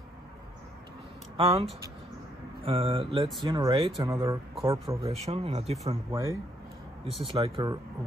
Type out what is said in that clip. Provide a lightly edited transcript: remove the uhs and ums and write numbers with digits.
And let's generate another chord progression in a different way. This is like a